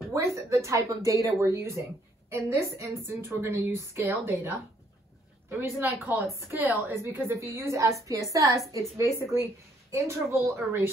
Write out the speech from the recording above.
With the type of data we're using. In this instance, we're going to use scale data. The reason I call it scale is because if you use SPSS, it's basically interval